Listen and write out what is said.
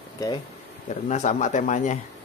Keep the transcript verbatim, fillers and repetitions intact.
Oke, karena sama temanya.